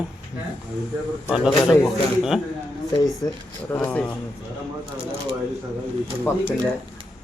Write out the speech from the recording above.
പലതരം. സൈസ്, ഓരോരോ സൈസ്. 10-ന്റെ.